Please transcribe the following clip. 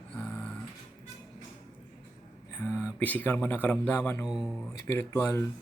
Physical man na karamdaman o spiritual.